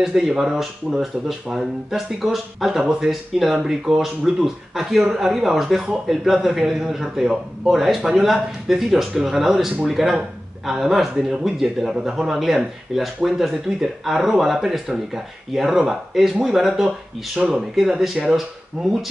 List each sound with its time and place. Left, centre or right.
0.0 s a man's voice: centre
17.4 s a man's voice: centre